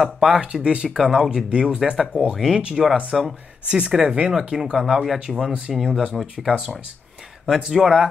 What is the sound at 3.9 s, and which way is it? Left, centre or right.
Speech, centre.